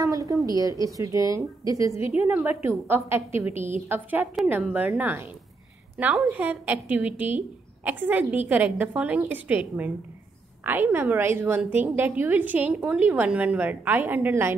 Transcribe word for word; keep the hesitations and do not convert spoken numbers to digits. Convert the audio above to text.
Assalamualaikum dear student, this is video number two of activities of chapter number nine. Now we have activity exercise B, correct the following statement. I memorize one thing that you will change only one one word. I underline.